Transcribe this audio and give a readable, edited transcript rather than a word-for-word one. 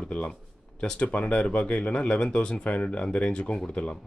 கொடுத்துடலாம். ஜஸ்ட்டு 12,000 ரூபாய்க்கு, இல்லைனா 11,500 அந்த ரேஞ்சுக்கும் கொடுத்துடலாம்.